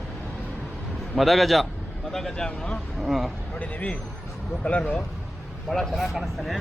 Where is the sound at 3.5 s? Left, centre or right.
Left.